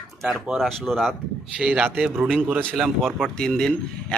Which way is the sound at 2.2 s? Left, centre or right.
Centre.